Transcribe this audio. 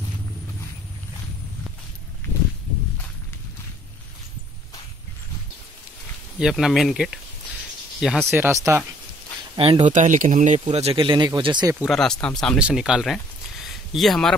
ये अपना main gate, यहाँ से रास्ता एंड होता है, लेकिन हमने ये पूरा जगह लेने की वजह से ये पूरा रास्ता हम सामने से निकाल रहे हैं। ये हमारा।